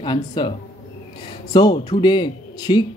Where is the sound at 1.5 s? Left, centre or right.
Centre.